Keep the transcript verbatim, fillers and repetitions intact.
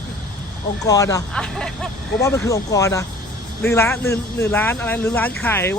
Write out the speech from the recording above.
องค์กรเหรอ global มันคือองค์กรนะหรือร้านหรือหรือร้านอะไรหรือร้านขาย